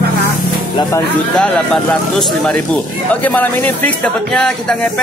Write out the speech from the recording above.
8.805.000. Oke, malam ini fix dapatnya kita ngepet.